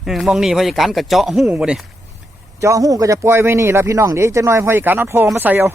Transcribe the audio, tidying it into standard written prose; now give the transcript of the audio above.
หม่องนี้พ่อใหญ่การก็เจาะฮูบ่นี่ เจาะฮูก็จะปล่อยไว้นี่ละพี่น้อง เดี๋ยวจักหน่อยพ่อใหญ่การเอาท่อมาใส่เอา